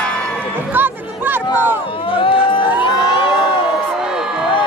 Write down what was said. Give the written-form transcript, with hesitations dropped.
¡Esconde tu cuerpo!